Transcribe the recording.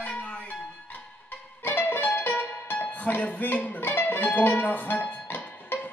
חייבים לגרום נחת.